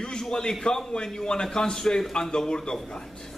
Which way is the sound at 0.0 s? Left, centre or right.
Centre.